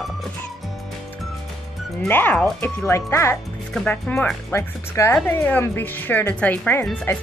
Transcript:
Now, if you like that, please come back for more. Like, subscribe, and be sure to tell your friends. I